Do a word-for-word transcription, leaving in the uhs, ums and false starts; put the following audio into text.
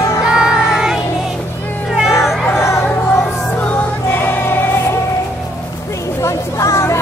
Shining throughout the whole school day. Please won't you come?